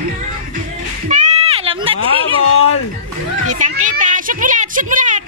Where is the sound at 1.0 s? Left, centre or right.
Centre.